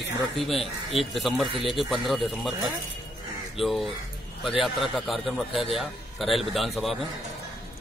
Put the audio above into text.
स्मृति में 1 दिसंबर से लेकर 15 दिसंबर तक जो पदयात्रा का कार्यक्रम रखा गया करैल विधानसभा में।